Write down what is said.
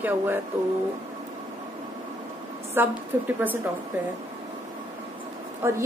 क्या हुआ है, तो सब 50% ऑफ पे है। और ये।